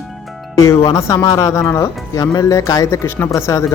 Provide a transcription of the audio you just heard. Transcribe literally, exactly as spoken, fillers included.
ఈ వన సమారాధనలో ఎమ్మెల్యే కాగిత కృష్ణప్రసాద్.